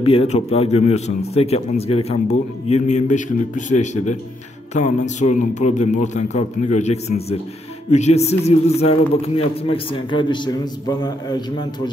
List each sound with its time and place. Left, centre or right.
0.0 s a man's voice: left